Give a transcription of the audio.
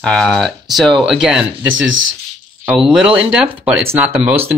So again, this is a little in-depth, but it's not the most